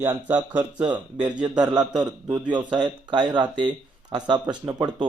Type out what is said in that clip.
यांचा खर्च बेरजेत धरला तर दूध व्यवसायात काय राहते असा प्रश्न पडतो.